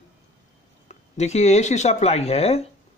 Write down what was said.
देखिए AC supply है।